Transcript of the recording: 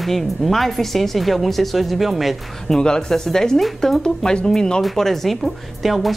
De má eficiência de alguns sensores de biométricos. No Galaxy S10 nem tanto, mas no Mi 9, por exemplo, tem algumas